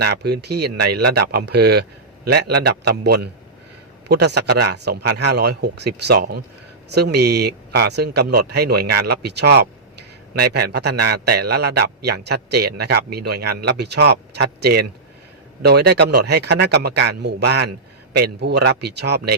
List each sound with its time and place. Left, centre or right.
0.0 s a man's voice: right